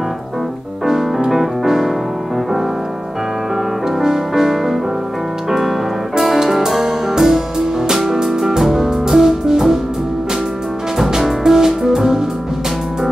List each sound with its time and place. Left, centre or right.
0.8 s music: centre
1.3 s piano: centre
4.0 s music: centre
11.1 s music: centre